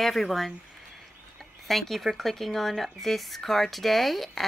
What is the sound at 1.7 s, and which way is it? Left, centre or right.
Speech, centre.